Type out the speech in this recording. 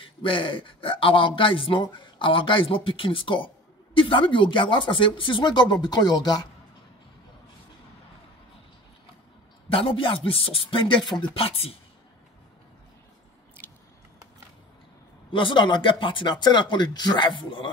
Where our guy is not picking his call. If that be okay, I go ask and say, since when governor become your guy? Danobi has been suspended from the party. Now so that I get party now, 10 I call it drive.